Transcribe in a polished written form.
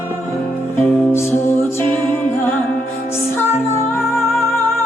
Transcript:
소중한 사랑.